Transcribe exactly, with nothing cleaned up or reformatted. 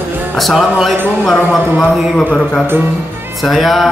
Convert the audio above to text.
Assalamualaikum warahmatullahi wabarakatuh. Saya